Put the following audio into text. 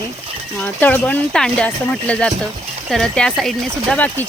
तळबण तांड असं म्हटलं जातं. तर त्या साईडने सुद्धा बाकीचे.